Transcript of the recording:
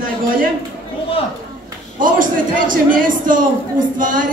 Najbolje. Ovo što je treće mjesto u stvari.